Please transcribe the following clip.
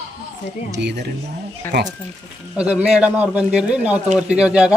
ಬೀದರಿಂದ. ಅದು ಮೇಡಮ್ ಅವ್ರು ಬಂದಿರ್ರಿ, ನಾವು ತೋರಿಸಿದೇವು ಜಾಗ.